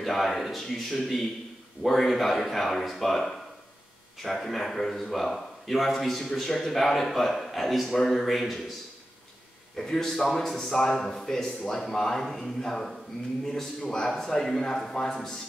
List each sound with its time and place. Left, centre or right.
0.0 s speech: centre
9.8 s a man's voice: centre